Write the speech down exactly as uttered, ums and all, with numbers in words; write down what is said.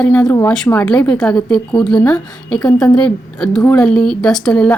ಏನಾದರೂ ವಾಶ್ ಮಾಡಲೇಬೇಕಾಗುತ್ತೆ ಕೂದಲನ್ನ, ಯಾಕಂತಂದರೆ ಧೂಳಲ್ಲಿ, ಡಸ್ಟಲ್ಲೆಲ್ಲ.